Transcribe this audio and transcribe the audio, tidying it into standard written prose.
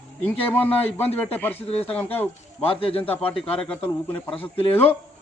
ఇంకేమన్నా ఇబ్బంది పెట్టే పరిస్థితులు చేస్తే కనుక భారతీయ జనతా పార్టీ కార్యకర్తలు ఊరుకునే ప్రసక్తి లేదు.